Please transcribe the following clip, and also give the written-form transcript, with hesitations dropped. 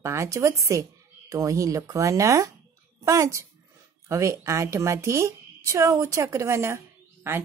5 વધશે, તો અહીં લખવાના 5. હવે 8માંથી 6 ઓછા કરવાના. 8.